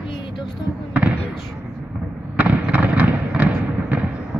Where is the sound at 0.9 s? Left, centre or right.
Centre.